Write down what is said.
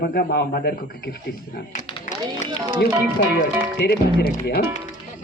మా మదర్కి ఒక గిఫ్ట్ ఇస్తున్నాను. You keep for your, तेरे पास ही रख लिया.